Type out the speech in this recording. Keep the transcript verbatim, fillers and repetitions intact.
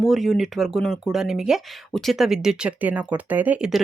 ಮೂರು ಯೂನಿಟ್ವರೆಗೂ ಕೂಡ ನಿಮಗೆ ಉಚಿತ ವಿದ್ಯುತ್ ಶಕ್ತಿಯನ್ನು ಕೊಡ್ತಾ ಇದೆ. ಇದರ.